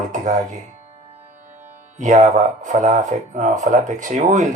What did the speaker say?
ಒಳಿತಿಗಾಗಿ ಯಾವ ಫಲಾಪೇಕ್ಷೆಯೂ ಇಲ್ಲದೆ.